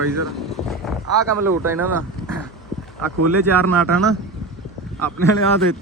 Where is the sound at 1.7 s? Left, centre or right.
Centre.